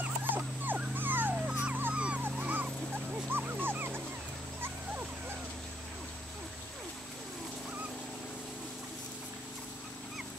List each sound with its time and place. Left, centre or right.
0.0 s dog: right
1.3 s dog: centre